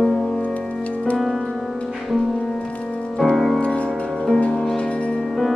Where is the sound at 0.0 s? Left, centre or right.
Centre.